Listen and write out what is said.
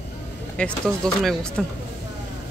Estos dos me gustan.